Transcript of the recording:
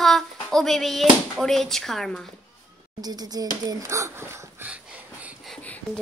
O bebeği oraya çıkarma. Dın dın dın.